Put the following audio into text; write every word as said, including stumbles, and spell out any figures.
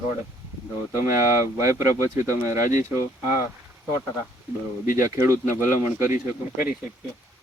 Road. તો તમે આ વાપર્યા પછી તમે રાજી છો? હા, સો ટકા. બરોબર. બીજા ખેડૂતને ભલામણ કરી શકો? કરી શકીએ.